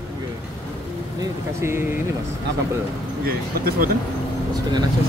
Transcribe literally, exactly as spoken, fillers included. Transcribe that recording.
Nggih. Ini dikasih ini, Mas, sambal. Nggih, pedes mboten? Terus dengan nasi.